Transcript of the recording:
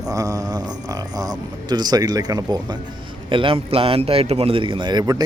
മറ്റൊരു സൈഡിലേക്കാണ് പോകുന്നത്. എല്ലാം പ്ലാൻഡായിട്ട് പണിതിരിക്കുന്നത്. എവിടെ.